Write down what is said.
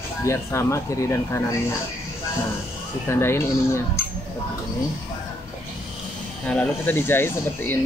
Biar sama kiri dan kanannya. Nah, ditandain ininya seperti ini. Nah, lalu kita dijahit seperti ini.